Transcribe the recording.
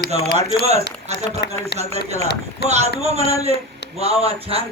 वाढदिवस अशा प्रकारे साजरा केला. मग आजोबा म्हणाले, वा वा, छान.